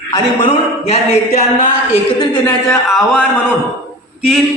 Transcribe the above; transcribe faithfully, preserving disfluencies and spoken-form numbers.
आणि म्हणून या नेत्यांना एकत्रित येण्याचे आवाहन म्हणून तीन.